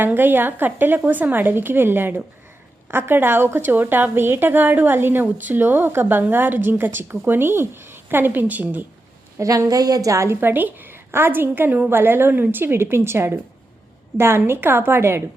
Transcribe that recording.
రంగయ్య కట్టెల కోసం అడవికి వెళ్ళాడు. అక్కడ ఒక చోట వేటగాడు అల్లిన ఉచ్చులో ఒక బంగారు జింక చిక్కుకొని కనిపించింది. రంగయ్య జాలిపడి ఆ జింకను వలలో నుంచి విడిపించాడు. దాన్ని కాపాడాడు.